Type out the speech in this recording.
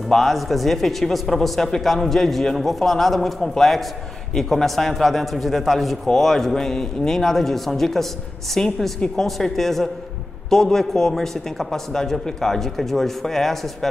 Básicas e efetivas para você aplicar no dia a dia. Não vou falar nada muito complexo e começar a entrar dentro de detalhes de código e nem nada disso. São dicas simples que com certeza todo e-commerce tem capacidade de aplicar. A dica de hoje foi essa, espero